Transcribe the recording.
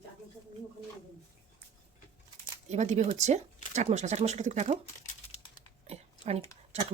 এবার দিবে হচ্ছে চাট মশলা। চাট মশলাটা একটু দেখাও। পানি চাট।